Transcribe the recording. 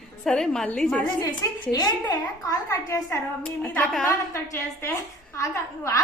సరే, మళ్ళీ మళ్ళీ చేసి ఏంటే కాల్ కట్ చేస్తారు మీ మీద అట్లా కాదు. అభిమానంతో చేస్తే. ఆగా, నువ్వు.